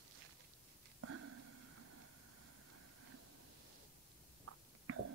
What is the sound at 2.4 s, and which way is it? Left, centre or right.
Vehicle, right.